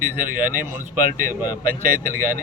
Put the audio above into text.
కానీ మున్సిపాలిటీ పంచాయతీలు కానీ.